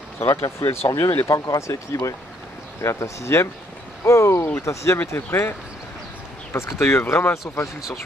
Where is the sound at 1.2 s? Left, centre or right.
Left.